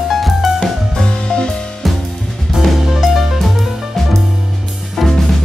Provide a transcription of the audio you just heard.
(no speech)